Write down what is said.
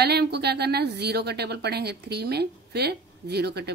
पहले हमको क्या करना है, 0 का टेबल पढ़ेंगे 3 में, फिर 0 का टेबल।